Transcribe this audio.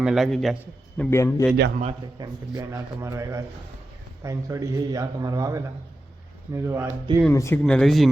અમે લાગી ગયા છે ને બેન બે જા માથે, કેમ કે બેન આટો મારવા આવ્યા છે. ભાઈને છોડી હે, આટો મારવા આવેલા. ને જો આ ટીવીનું સિગ્નલ હજી.